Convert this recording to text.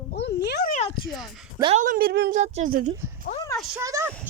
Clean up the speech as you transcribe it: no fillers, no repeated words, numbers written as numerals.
Oğlum niye oraya atıyorsun? Lan oğlum birbirimize atacağız dedim. Oğlum aşağıda at.